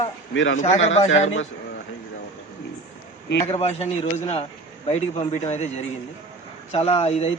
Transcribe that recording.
మీరు అనుకున్నారా శేఖర్ భాషని ఈ రోజున బయటికి పంపించడం అయితే జరిగింది. చాలా ఇదైతే.